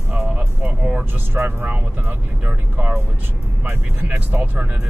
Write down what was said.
Or just drive around with an ugly, dirty car, which might be the next alternative.